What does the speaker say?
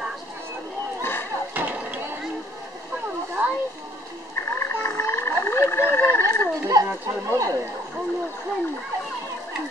Come on, guys.